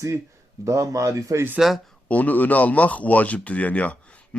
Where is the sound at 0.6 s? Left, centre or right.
Right.